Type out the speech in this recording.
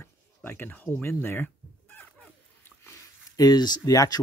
if I can home in there, is the actual